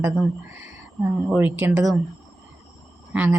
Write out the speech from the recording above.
ഒഴിക്കേണ്ടതും. അങ്ങനെ.